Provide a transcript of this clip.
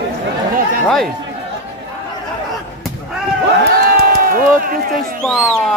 है। उत्कृष्ट।